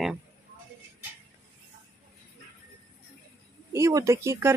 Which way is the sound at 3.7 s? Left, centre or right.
Centre.